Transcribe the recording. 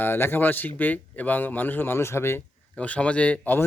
লেখাপড়া শিখবে এবং মানুষ মানুষ হবে এবং সমাজে।